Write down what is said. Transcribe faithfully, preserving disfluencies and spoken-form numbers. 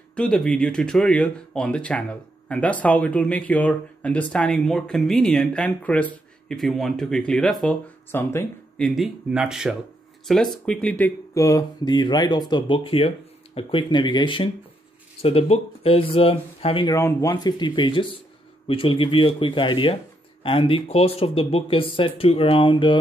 to the video tutorial on the channel. And that's how it will make your understanding more convenient and crisp if you want to quickly refer something in the nutshell. So let's quickly take uh, the ride of the book here, a quick navigation. So the book is uh, having around one hundred fifty pages, which will give you a quick idea. And the cost of the book is set to around uh,